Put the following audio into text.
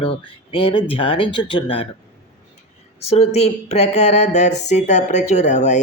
నేను ధ్యానించుచున్నాను. శృతి ప్రకర దర్శిత ప్రచుర.